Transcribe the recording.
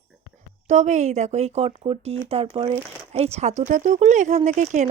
তবে এই দেখো এই কটকটি, তারপরে এই ছাতু টাতুগুলো এখান থেকে কেনা।